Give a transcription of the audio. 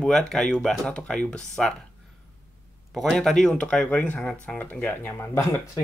Buat kayu basah atau kayu besar. Pokoknya tadi untuk kayu kering sangat-sangat nggak nyaman banget.